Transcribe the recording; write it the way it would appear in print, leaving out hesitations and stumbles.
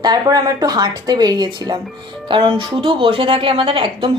তারপর আমরা একটু হাঁটতে বেরিয়েছিলাম, কারণ শুধু বসে থাকলে আমাদের একদম।